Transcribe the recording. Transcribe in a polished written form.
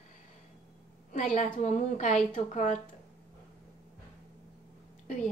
Meglátom a munkáitokat.